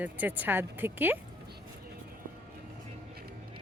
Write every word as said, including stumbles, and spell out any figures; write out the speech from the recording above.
যাচ্ছে ছাদ থেকে।